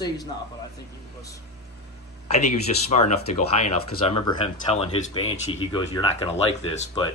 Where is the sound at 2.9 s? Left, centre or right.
Left.